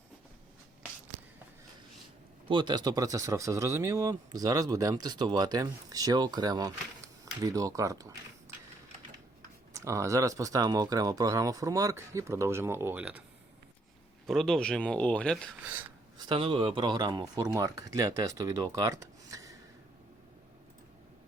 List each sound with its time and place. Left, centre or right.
2.5 s speech: centre
9.7 s speech: centre
14.3 s speech: centre
16.2 s speech: right